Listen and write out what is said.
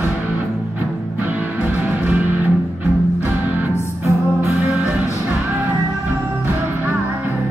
Spoiled child of iron.